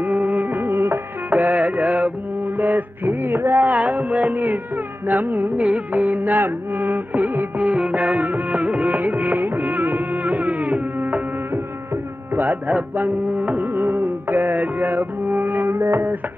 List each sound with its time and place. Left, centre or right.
0.0 s music: right
1.3 s music: right
3.6 s music: right
12.4 s carnatic music: right
15.7 s music: right